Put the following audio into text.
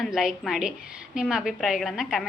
ಒಂದು ಲೈಕ್ ಮಾಡಿ, ನಿಮ್ಮ ಅಭಿಪ್ರಾಯಗಳನ್ನು ಕಮೆಂಟ್.